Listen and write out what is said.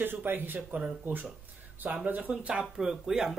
উপায় হিসেব করার কৌশল। সো আমরা যখন চাপ প্রয়োগ করি, আমরা